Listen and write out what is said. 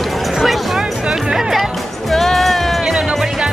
Squish. So good. That's good. You know, nobody got.